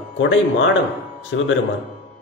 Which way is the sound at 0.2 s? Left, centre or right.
Left.